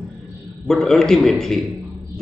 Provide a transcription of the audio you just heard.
But ultimately,